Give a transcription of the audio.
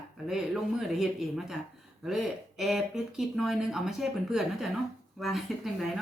ก็เลยลงมือได้เฮ็ดเองเนาะจ้ะก็เลยแอบเฮ็ดคลิปหน่อยนึงเอามาแชร์เพื่อนๆเนาะจ้ะเนาะว่าเฮ็ดจังไดเนาะ